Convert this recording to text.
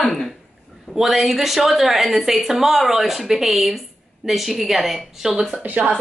Well, then you could show it to her and then say tomorrow if she behaves, then she could get it. She'll have